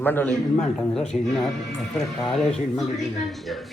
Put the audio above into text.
Cinema ഉണ്ടെന്നില്ല, cinema എത്ര കാലം cinema കിട്ടില്ല.